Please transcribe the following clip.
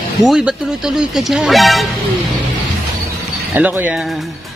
Uy, ba't tuloy-tuloy ka dyan? Hello, kuya.